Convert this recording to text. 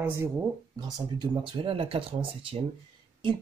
1-0 grâce à un but de Maxwell à la 87e. Il